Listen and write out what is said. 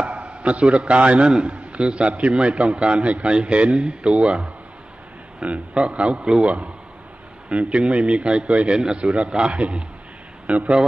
อสุรกายนั่นคือสัตว์ที่ไม่ต้องการให้ใครเห็นตัว เพราะเขากลัว จึงไม่มีใครเคยเห็นอสุรกาย เพราะ